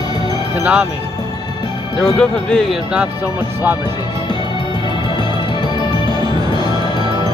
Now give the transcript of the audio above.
Konami. They were good for video games, not so much slot machines.